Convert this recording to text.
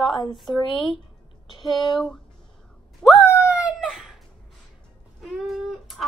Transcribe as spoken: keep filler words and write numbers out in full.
In three, two, one. Mm,